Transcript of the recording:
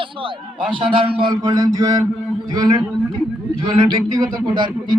অসাধারণ বল করলেন জুয়েল। জুয়েলের ব্যক্তিগত কোটার।